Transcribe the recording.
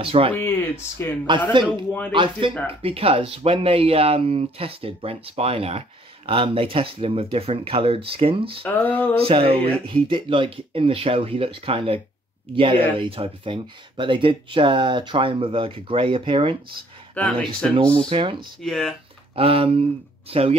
That's right. Weird skin. I don't know why they did that. Because when they tested Brent Spiner, they tested him with different coloured skins. Oh, okay. So he did, like, in the show, he looks kind of yellowy type of thing. But they did try him with like a grey appearance. and then That makes just a normal appearance. Yeah. So,